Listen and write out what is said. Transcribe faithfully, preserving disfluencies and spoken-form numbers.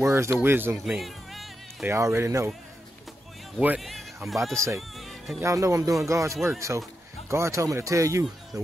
Words of wisdom mean. They already know what I'm about to say. And y'all know I'm doing God's work. So God told me to tell you the